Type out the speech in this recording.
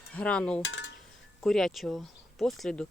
Гранул курячого посліду.